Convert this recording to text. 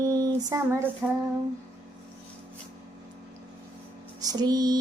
Samarth. Shri.